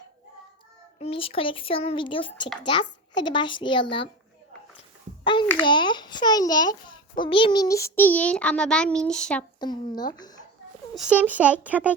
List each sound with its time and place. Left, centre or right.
0.9 s a child's voice: left
5.2 s a sound: left
5.6 s a child's voice: centre
9.6 s a child's voice: centre
10.9 s speech: centre